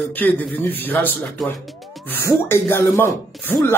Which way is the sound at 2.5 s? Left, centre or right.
Left.